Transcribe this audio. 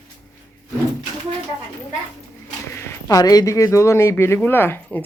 আর এইদিকে দোলন এই বেলিগুলা।